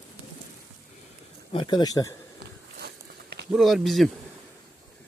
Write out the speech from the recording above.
Arkadaşlar, buralar bizim.